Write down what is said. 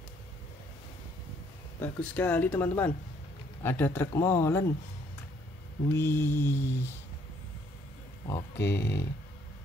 Bagus sekali teman-teman. Ada truk molen. Wih. Oke.